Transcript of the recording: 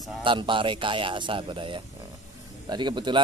Tanpa rekayasa pada ya. Tadi kebetulan.